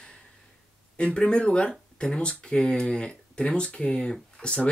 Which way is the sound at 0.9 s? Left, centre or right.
Left.